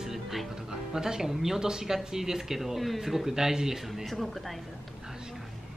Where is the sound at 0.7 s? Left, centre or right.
Centre.